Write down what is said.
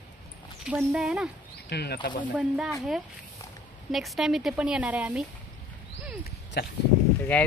बंद आहे ना? आता बंद. बंद आहे. नेक्स्ट टाइम इथे पण येणार आहे आम्ही. चल. तर काय.